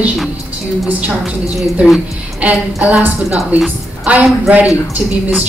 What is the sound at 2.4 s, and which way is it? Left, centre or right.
Speech, right.